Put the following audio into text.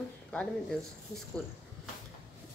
Vale, meu Deus, escuro.